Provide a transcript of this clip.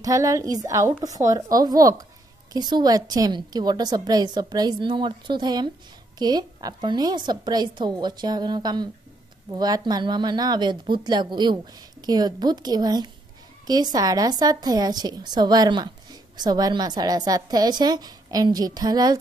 Jethalal is out for a walk. કે શું વાત છે એમ કે what a surprise. સરપ્રાઇઝનો અર્થ શું થાય એમ કે આપણને સરપ્રાઇઝ થવું, અચાનક આમ વાત માનવામાં ના આવે, અદ્ભુત લાગવું એવું કે અદ્ભુત કહેવાય કે 7:30 થયા છે સવારમાં, સવારમાં 7:30 થયા છે. એન્ડ જેઠાલાલ.